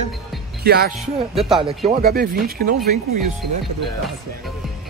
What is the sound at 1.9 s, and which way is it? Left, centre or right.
Speech, right.